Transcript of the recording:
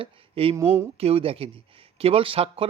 এই মৌ কেউ দেখেনি। কেবল স্বাক্ষর।